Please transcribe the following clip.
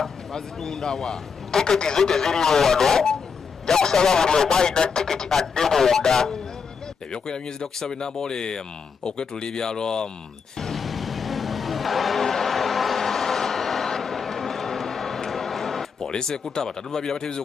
Bazitunda wa? Tiketi zo teziriiwo wano, nja kusaba buli omu alina tiketi adde munda. Ebyokwerinda binywezedde ku kisaawe e Namboole okwetoloola ebyalo. Poliisi ekutte abatatu babiri abateeberezebwa.